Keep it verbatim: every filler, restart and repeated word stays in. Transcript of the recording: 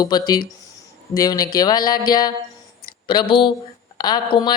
ભૂપતિ દેવને કહેવા લાગ્યા, પ્રભુ, આ કુમાર.